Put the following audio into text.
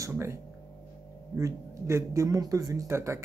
Sommeil. Les démons peuvent venir t'attaquer.